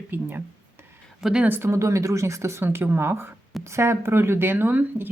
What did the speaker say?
Терпіння. В 11-му домі дружніх стосунків маг. Це про людину,